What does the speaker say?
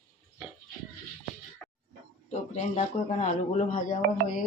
তো ফ্রেন্ড দেখো, এখানে আলুগুলো ভাজা আমার হয়ে।